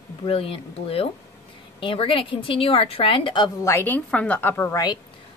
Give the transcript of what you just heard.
Brilliant Blue. And we're going to continue our trend of lighting from the upper right.